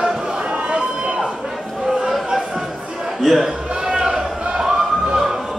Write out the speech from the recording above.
Yeah.